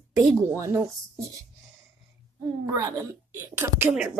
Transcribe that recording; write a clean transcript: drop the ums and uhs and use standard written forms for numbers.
Big one. Let's grab him. Come here.